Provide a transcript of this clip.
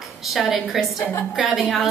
Shouted Kristen, grabbing